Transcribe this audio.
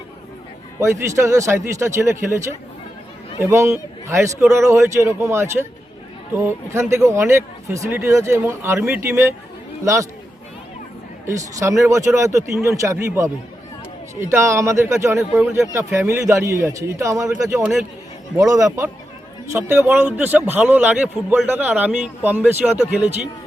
35টা থেকে 37টা ছেলে খেলেছে এবং হাই স্কোরারও হয়েছে, এরকম আছে। তো এখান থেকে অনেক ফেসিলিটিস আছে এবং আর্মি টিমে লাস্ট এই সামনের বছর হয়তো তিনজন চাকরি পাবে। এটা আমাদের কাছে অনেক বড় যে একটা ফ্যামিলি দাঁড়িয়ে গেছে, এটা আমাদের কাছে অনেক বড় ব্যাপার। সবথেকে বড় উদ্দেশ্য ভালো লাগে ফুটবলটাকে। আর আমি কম বেশি হয়তো খেলেছি।